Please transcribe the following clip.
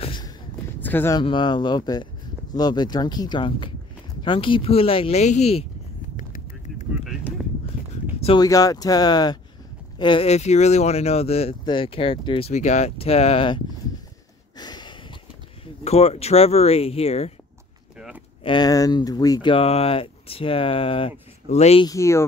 It's because I'm a little bit drunky drunk. Drunky poo like Leahy. So we got, if you really want to know the characters, we got Trevor right here. Yeah. And we got Leahy over.